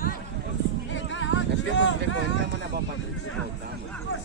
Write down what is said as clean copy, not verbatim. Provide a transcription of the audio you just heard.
É porque quando estiver correndo, vai mandar a bola pra trás e voltar, mano.